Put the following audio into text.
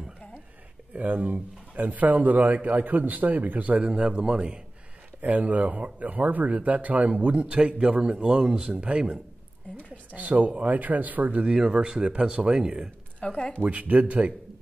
Okay. And found that I couldn't stay because I didn't have the money. And Harvard at that time wouldn't take government loans in payment. Interesting. So I transferred to the University of Pennsylvania, which did take